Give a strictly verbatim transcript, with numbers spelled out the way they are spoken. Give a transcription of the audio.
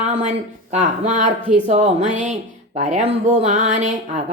കാമൻ കാമാർത്ഥി സോമനെ പരമ്പുമാനെ.